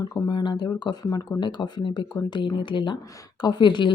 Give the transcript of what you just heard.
ಮಾಡ್ಕೊಂಬರೋಣ ಅಂತ ಹೇಳ್ಬಿಟ್ಟು ಕಾಫಿ ಮಾಡಿಕೊಂಡೆ. ಕಾಫಿನೇ ಬೇಕು ಅಂತ ಏನಿರಲಿಲ್ಲ, ಕಾಫಿ ಇರಲಿಲ್ಲ.